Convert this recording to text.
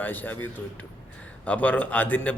ആയിഷാബി തോറ്റു. അപ്പോൾ അതിന്റെ.